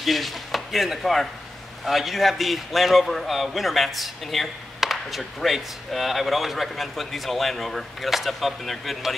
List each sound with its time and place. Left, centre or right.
0.0 s a man's voice: centre